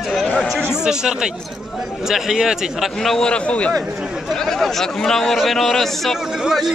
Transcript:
السي الشرقي تحياتي، راك منور أخويا، راك منور بنور السوق.